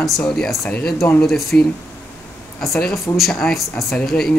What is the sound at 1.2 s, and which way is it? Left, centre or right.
Speech, centre.